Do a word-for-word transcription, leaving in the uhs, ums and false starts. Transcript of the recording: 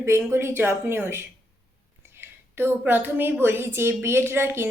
Bengali job news. তো প্রথমেই বলি যে বিএডরা কিন্তু।